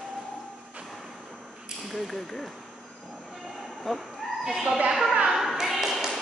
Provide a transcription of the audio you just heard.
Good, good, good. Oh. Just go back around.